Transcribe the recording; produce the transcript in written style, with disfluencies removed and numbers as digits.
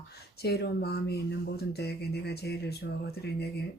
지혜로운 마음이 있는 모든 자에게 내가 지혜를 주어 그들이 내게.